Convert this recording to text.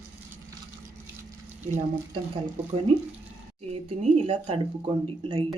ఇలా మొత్తం కలుపుకొని చేతిని ఇలా తడుపుకోండి. లైట్.